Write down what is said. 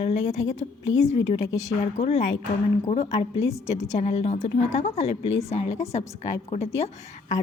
লেগে থাকে তো প্লিজ ভিডিওটাকে শেয়ার করো, লাইক কমেন্ট করো, আর প্লিজ যদি চ্যানেলে নতুন হয়ে থাকো তাহলে প্লিজ চ্যানেলটাকে সাবস্ক্রাইব করে দিও। আর।